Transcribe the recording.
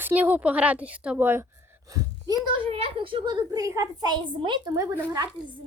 В снігу погратись з тобою. Він дуже рідко, якщо буде приїхати цієї зими, то ми будемо грати з.